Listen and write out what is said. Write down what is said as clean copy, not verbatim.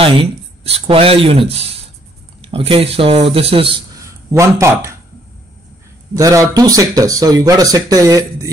Square units. Okay, so this is one part. There are two sectors. So you got a sector A.